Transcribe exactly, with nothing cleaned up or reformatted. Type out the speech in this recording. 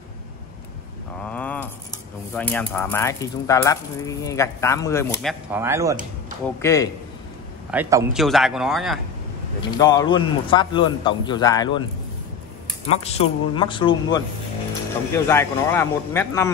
Đó, dùng cho anh em thoải mái khi chúng ta lắp gạch tám mươi một mét thoải mái luôn. Ok. Đấy, tổng chiều dài của nó nha. Để mình đo luôn một phát luôn, tổng chiều dài luôn. Maximum, maximum luôn. Tổng chiều dài của nó là một mét năm.